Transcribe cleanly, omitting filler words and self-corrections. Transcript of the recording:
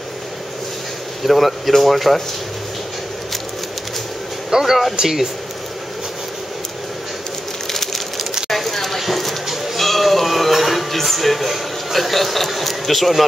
You don't want to try? Oh God, teeth. Oh, I didn't just say that. Just so I'm not.